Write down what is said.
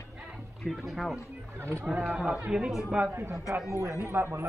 ពីខោអានេះគឺខោ ទ្វារនេះគឺបើកពីខាងកើតមួយអានេះបើកបល។